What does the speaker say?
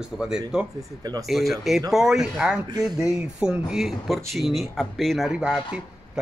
Questo va detto. Sì, del nostro E poi anche dei funghi porcini appena arrivati.